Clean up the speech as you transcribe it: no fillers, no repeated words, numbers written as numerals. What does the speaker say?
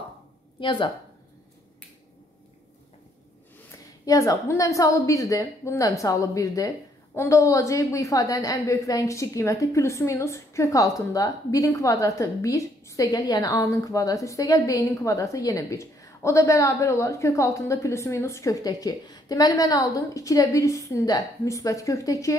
Yazaq. Yazaq. Bunun əmsalı 1-dir. Bunun əmsalı 1-dir. Onda olacaq bu ifadənin ən böyük və ən kiçik qiyməti plus minus kök altında 1-in kvadratı 1 üstəgəl, yəni A-nın kvadratı üstəgəl B-nin kvadratı yenə 1. O da bərabər olar kök altında plus minus kökdəki. Deməli, mən aldım 2-də 1 üstündə müsbət kökdəki.